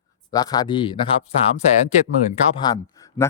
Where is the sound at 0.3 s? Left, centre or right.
Centre.